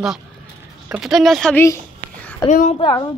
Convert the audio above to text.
पतंगा सभी अभी मैं वहाँ पे आ रहा हूँ।